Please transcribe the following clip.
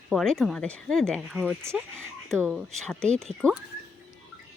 পরে তোমাদের সাথে দেখা হচ্ছে, তো সাথেই থেকো।